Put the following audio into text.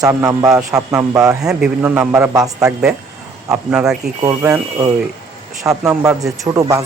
4 number, 7 number, হ্যাঁ, বিভিন্ন নাম্বারের বাস থাকবে। আপনারা কি করবেন, ওই 7 নাম্বার যে ছোট বাস।